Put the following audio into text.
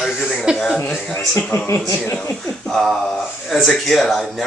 A good thing and a bad thing, I suppose, you know. As a kid, I never.